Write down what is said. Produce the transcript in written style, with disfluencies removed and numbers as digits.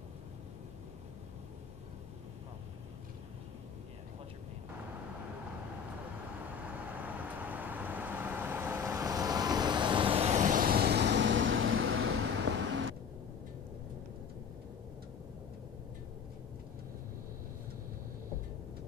Probably. Yeah, Fletcher Payne.